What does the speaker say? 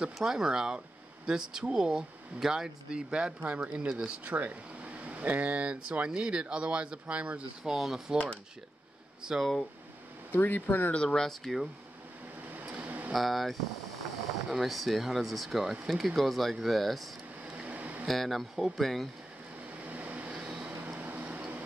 The primer out, this tool guides the bad primer into this tray. And so I need it, otherwise the primers just fall on the floor and shit. So 3D printer to the rescue. Let me see, how does this go? I think it goes like this. And I'm hoping